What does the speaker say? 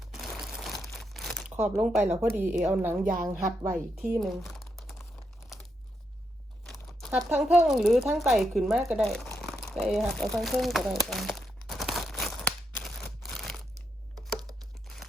ครอบลงไปแล้วพอดีเอเอาหนังยางหัดไว้อีกที่หนึ่ง หัดทั้งเทิงหรือทั้งไตขึ้นมาก็ได้แต่เอหัดเอาทั้งเทิงก็ได้จ้ะ